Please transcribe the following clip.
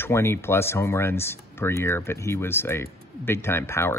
20 plus home runs per year, but he was a big time power.